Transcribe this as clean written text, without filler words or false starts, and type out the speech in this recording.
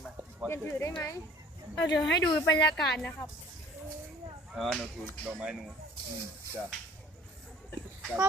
เปลี่ยนถือได้ไหม เดี๋ยวให้ดูบรรยากาศนะครับ อ๋อหนูถูดอกไม้หนูจ้ะ ก็